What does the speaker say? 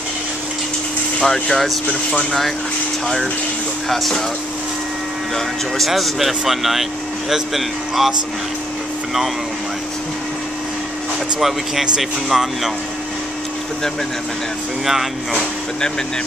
Alright guys, it's been a fun night. I'm tired. I'm gonna go pass out and enjoy some It hasn't been a fun night. It has been an awesome night. A phenomenal night. That's why we can't say phenomenal. Phenomenal. Phenomenal. Phenomenal.